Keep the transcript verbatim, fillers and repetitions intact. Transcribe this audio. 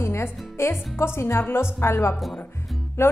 Es cocinarlos al vapor. Lo